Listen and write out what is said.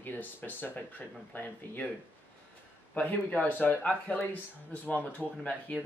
Get a specific treatment plan for you. But here we go. So Achilles, this is one we're talking about here.